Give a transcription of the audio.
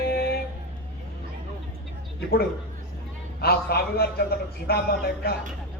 ఇప్పుడు ఆ స్వామివారి చెంత సీతామాత యొక్క